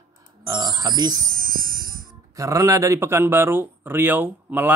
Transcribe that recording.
habis. Karena dari Pekanbaru, Riau, Melaka.